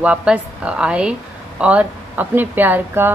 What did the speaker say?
वापस आए और अपने प्यार का।